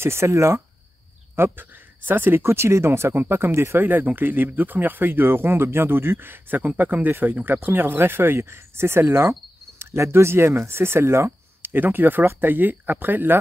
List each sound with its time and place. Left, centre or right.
0.0 s speech: right
1.3 s speech: right